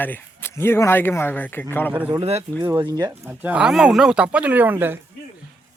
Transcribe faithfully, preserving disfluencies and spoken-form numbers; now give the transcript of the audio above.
நீ இருக்கும் நாய்க்கு கவலைப்பட சொல்லுத திங்கிறது யோசிங்க மச்சான். ஆமாம், இன்னும் தப்பாக சொல்லியா உண்டு.